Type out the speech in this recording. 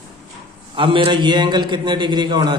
अब मेरा ये एंगल कितने डिग्री का होना